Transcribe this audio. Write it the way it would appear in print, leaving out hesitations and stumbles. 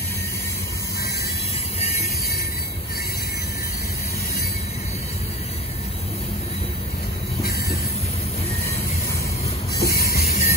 (no speech)